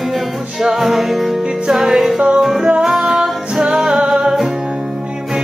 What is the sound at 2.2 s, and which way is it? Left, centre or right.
Music, right.